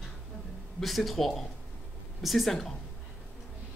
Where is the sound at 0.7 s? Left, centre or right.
Centre.